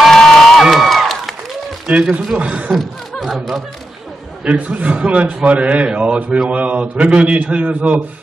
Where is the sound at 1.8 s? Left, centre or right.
Right.